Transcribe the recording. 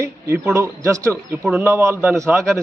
ఇప్పుడు జస్ట్ ఇప్పుడున్న వాళ్ళు దాన్ని సహకరి.